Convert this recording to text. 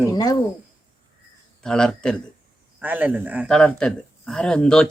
പിന്നെ അത് പോവും. തളർത്തരുത്. അല്ലല്ല. തളർത്തരുത്. ആരോ എന്തോ.